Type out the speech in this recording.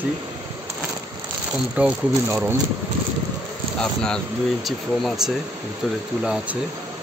ফোমটাও খুবই নরম, আপনার 2 ইঞ্চি ফোম আছে, ভিতরে তুলা আছে।